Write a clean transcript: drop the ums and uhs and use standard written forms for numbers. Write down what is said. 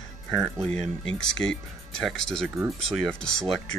Apparently in Inkscape, text is a group, so you have to select